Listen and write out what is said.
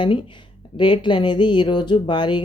కానీ రేట్లు అనేది ఈరోజు భారీగా.